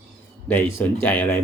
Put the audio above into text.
ได้สนใจอะไร